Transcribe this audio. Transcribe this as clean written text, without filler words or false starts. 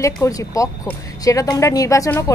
উল্লেখ করছি পক্ষ, সেটা তোমরা নির্বাচনও।